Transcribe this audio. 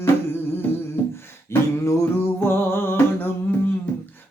இன்னொரு வானம்.